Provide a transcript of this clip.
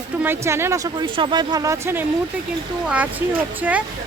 To my channel. আশা করি সবাই ভালো আছেন। এই মুহূর্তে কিন্তু আছি হচ্ছে